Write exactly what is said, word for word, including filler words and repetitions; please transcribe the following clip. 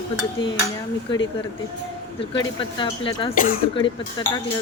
पद्धतीने मी कढी करते. जर कढीपत्ता आपल्यात असेल तर कढीपत्ता टाकल्यावर.